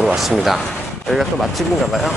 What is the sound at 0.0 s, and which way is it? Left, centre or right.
Speech, centre.